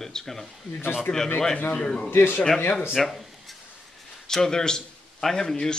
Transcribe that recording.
It's going to come up the You're just gonna make other way. another dish on the other side. Yep. So there's, I haven't used